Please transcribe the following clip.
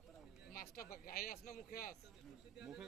মাছটা গায়ে আস না মুখে আস? মুখে।